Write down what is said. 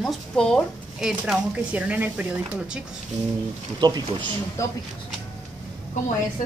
Por el trabajo que hicieron en el periódico Los Chicos. Utópicos. En Utópicos. Como este.